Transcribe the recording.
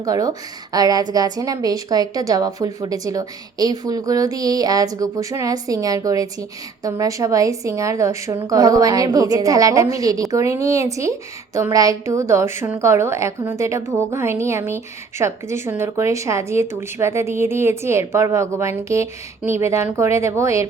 করো। আর আজ গাছে না বেশ কয়েকটা জবা ফুল ফুটেছিল, এই ফুলগুলো দিয়েই আজ গোপুসোনার সিঙ্গার করেছি। তোমরা সবাই সিঙ্গার দর্শন করো। ভগবানের ভোগের থালাটা আমি রেডি করে নিয়েছি, তোমরা একটু দর্শন করো। এখনও তো এটা ভোগ হয়নি, আমি সব কিছু সুন্দর করে সাজিয়ে তুলসী পাতা দিয়ে দিয়েছি। এরপর ভগবানকে নিবেদন করে দেবো।